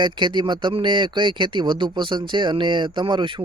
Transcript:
ખેતીમાં તમને કઈ ખેતી વધુ પસંદ છે અને તમારું શું?